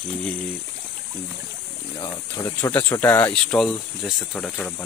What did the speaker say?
कि थोड़ा छोटा छोटा स्टॉल जैसे थोड़ा थोड़ा।